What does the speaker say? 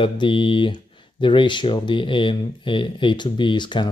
That the ratio of the A and A to B is kind